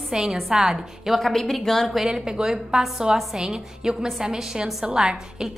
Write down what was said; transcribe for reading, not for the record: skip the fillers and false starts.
Senha, sabe? Eu acabei brigando com ele, ele pegou e passou a senha e eu comecei a mexer no celular. Ele